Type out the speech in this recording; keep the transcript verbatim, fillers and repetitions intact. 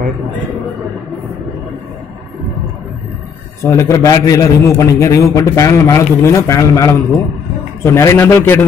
So அதில் இருக்கிற பேட்டரியெல்லாம் remove பண்ணிங்க. ரிமூவ் பண்ணிட்டு பேனல் மேலே தூக்குனீங்கன்னா பேனல் மேலே வந்துடும். ஸோ நிறைய நண்பர்கள் கேட்டு.